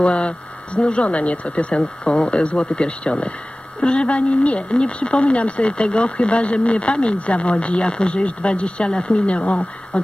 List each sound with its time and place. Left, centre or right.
0.0 s speech: left